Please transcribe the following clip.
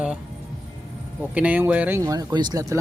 Okay na yung wiring, coin slot lang.